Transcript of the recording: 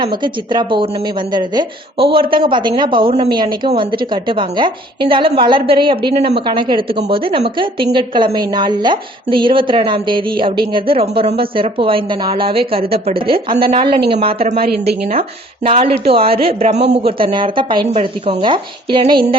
நமக்கு சித்ரா பௌர்ணமி வந்துடுது. ஒவ்வொருத்தங்க பார்த்தீங்கன்னா பௌர்ணமி அன்னைக்கும் வந்துட்டு கட்டுவாங்க. இருந்தாலும் வளர்பிறை அப்படின்னு நம்ம கணக்கு எடுத்துக்கும் போது நமக்கு திங்கட்கிழமை நாளில் இந்த 22ஆம் தேதி அப்படிங்கிறது ரொம்ப ரொம்ப சிறப்பு வாய்ந்த நாளாவே கருதப்படுது. அந்த நாளில் நீங்கள் மாத்துற மாதிரி இருந்தீங்கன்னா 4 to 6 பிரம்ம முகூர்த்த நேரத்தை பயன்படுத்திக்கோங்க. இல்லைன்னா இந்த